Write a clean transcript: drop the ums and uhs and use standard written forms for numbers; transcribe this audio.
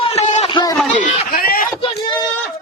घातलाय म्हणजे.